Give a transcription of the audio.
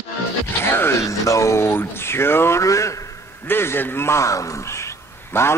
Hello, children. This is Moms. My